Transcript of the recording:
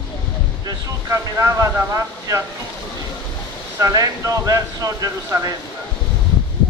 Gesù camminava davanti a tutti, salendo verso Gerusalemme.